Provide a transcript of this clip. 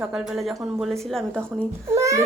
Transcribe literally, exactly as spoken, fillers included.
সকালবেলা যখন বলেছিল আমি তখনই।